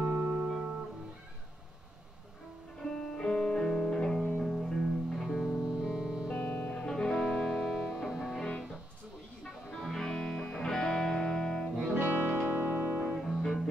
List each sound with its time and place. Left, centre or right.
0.0 s music: right
2.8 s music: centre
6.7 s music: centre
8.4 s music: centre
9.8 s music: centre
11.9 s music: right
13.2 s music: centre